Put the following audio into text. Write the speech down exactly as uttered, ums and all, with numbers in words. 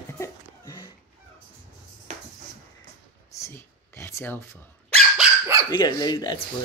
See, that's Elfo. Look at that, that's what.